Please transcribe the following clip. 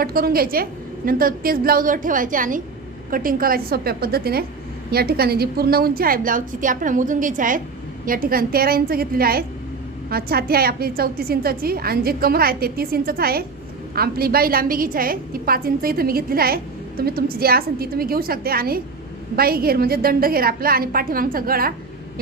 Cut करून घ्यायचे, नंतर तेच ब्लाऊजवर ठेवायचे आणि कटिंग करायचे सोप्या पद्धतीने. या ठिकाणी जी पूर्ण उंची आहे ब्लाऊजची ती आपल्याला मोजून घ्यायची आहे. या ठिकाणी 13 इंच घेतलेली आहे. छाती आहे आपली 34 इंचाची आणि जे कमर आहे ते 30 इंचाचं आहे. आपली बाई लांबी घ्यायची आहे ती 5 इंच इथं मी घेतलेली आहे. तुम्ही तुमची जी असेल ती तुम्ही घेऊ शकते. आणि बाई घेर म्हणजे दंड घेर आपला आणि पाठीमागचा गळा.